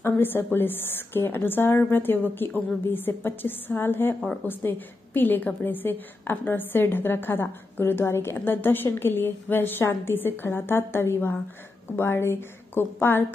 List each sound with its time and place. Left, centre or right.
0.0 s a woman's voice: left